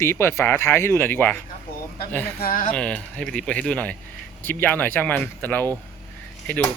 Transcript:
ตีเปิดฝาท้ายให้ดูหน่อยดีกว่า ครับผมแป๊บนึงนะครับ เออให้พี่ตีเปิดให้ดูหน่อย คลิปยาวหน่อยช่างมัน แต่เรา ให้ดู